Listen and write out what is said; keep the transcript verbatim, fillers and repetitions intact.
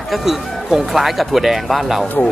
ก็คือคงคล้ายกับถั่วแดงบ้านเรา ถูก